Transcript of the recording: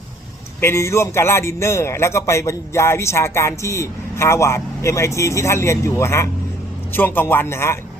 ไปร่วม gala dinner แล้วก็ไปบรรยายวิชาการที่ฮาร์วาร์ด MIT ที่ท่านเรียนอยู่อะฮะ ช่วงกลางวันนะฮะ